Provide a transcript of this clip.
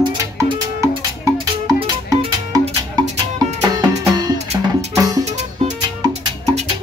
(no speech)